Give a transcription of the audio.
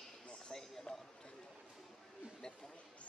មកខ្សែវាដកចេញដេតទៅ។